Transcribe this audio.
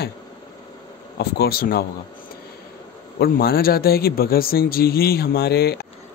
है? Of course सुना होगा। और माना जाता है कि भगत सिंह जी ही हमारे।